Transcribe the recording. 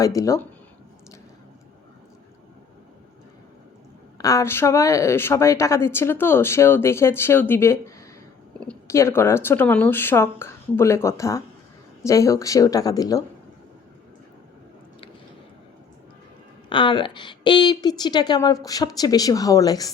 দিল। আর সবাই সবাই টাকা দিচ্ছিল তো সেও দেখে সেও দিবে, কি আর করার, ছোটো মানুষ শখ বলে কথা। যাই হোক, সেও টাকা দিল। আর এই পিচ্চিটাকে আমার সবচেয়ে বেশি ভালো লাগছে।